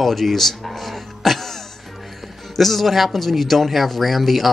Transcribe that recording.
Oh, geez. This is what happens when you don't have Rambi